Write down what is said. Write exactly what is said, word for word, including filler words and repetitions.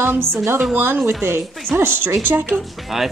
Comes another one with a, is that a straitjacket? I